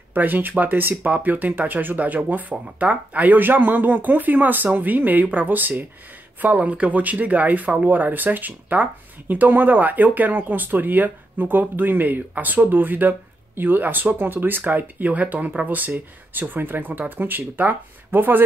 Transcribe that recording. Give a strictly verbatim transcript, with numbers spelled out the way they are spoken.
Pra gente bater esse papo e eu tentar te ajudar de alguma forma, tá? Aí eu já mando uma confirmação via e-mail pra você, falando que eu vou te ligar e falo o horário certinho, tá? Então manda lá, eu quero uma consultoria no corpo do e-mail, a sua dúvida e a sua conta do Skype, e eu retorno pra você se eu for entrar em contato contigo, tá? Vou fazer